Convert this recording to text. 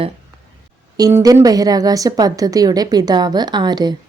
Indian ബഹിരാകാശ പദ്ധതിയുടെ പിതാവ് ആര്?